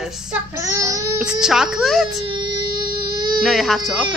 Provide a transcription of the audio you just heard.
It's chocolate? No, you have to open.